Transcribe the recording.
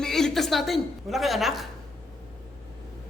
Iligtas natin. Wala kayong anak?